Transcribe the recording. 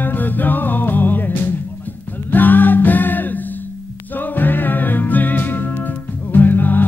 The door. Yeah. Life is so empty when I.